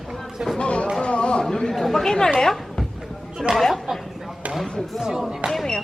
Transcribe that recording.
오빠 게임할래요? 들어가요? 게임해요.